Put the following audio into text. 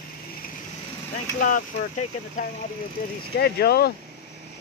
Thanks a lot for taking the time out of your busy schedule.